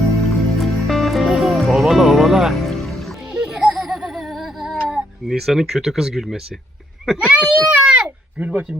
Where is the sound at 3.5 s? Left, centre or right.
Centre.